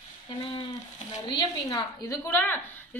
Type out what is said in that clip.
என்ன நிறைய பீங்கான். இது கூட.